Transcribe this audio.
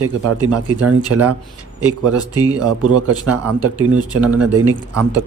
કે ભારતી માખીજાણી છેલ્લા એક વર્ષથી પૂર્વ કચ્છના આમતક TV news channel અને દૈનિક આમતક.